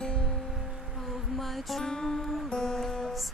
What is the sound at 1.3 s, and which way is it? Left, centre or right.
Music, centre.